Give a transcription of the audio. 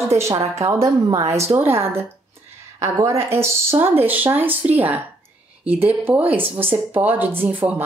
Deixar a calda mais dourada. Agora é só deixar esfriar. E depois você pode desenformar.